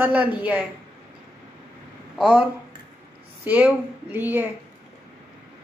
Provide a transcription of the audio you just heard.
मसाला लिया है और सेव लिए।